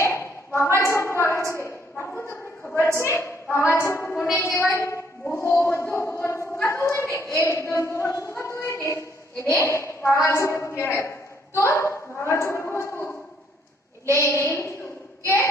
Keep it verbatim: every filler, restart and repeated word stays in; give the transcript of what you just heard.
વાવાઝોડું આવે છે. બાળકો, તમને ખબર છે વાવાઝોડું કોને કહેવાય? બહુ બધો પવન ફૂંકાતો હોય ને, એકદમ પવન ફૂંકાતો હોય ને, એને વાવાઝોડું કહેવાય. તો વાવાઝોડું હતું એટલે એને એમ થયું કે.